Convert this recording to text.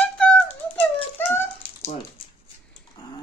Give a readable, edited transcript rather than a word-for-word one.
Este botón. ¿Cuál?